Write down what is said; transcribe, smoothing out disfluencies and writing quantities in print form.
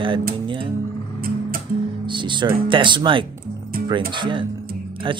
Admin yan. Si Sir Tess Mike Prince yan. At